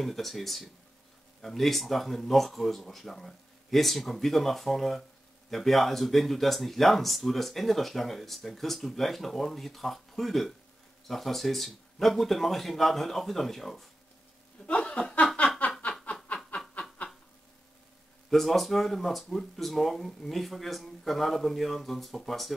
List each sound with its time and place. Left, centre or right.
0.0 s speech: centre
14.7 s chuckle: left
15.8 s snicker: left
18.3 s speech: centre